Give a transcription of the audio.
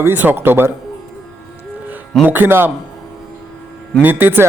22 October. मुखीनाम नीतीचे.